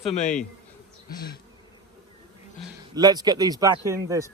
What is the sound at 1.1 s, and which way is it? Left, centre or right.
Speech, left.